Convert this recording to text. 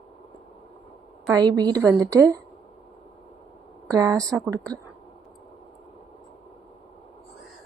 5 bead வந்துட்டு கிராஸாக கொடுக்குறேன்.